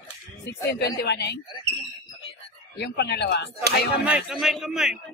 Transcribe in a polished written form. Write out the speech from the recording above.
16-21 eh. Yung pangalawa. Ay, yung Kamay, kamay, kamay, kamay.